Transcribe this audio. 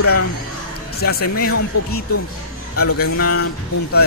Se asemeja un poquito a lo que es una punta de